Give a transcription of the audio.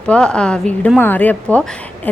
അപ്പോൾ വീട് മാറിയപ്പോൾ.